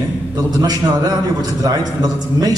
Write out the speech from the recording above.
Dat op de nationale radio wordt gedraaid en dat het meest.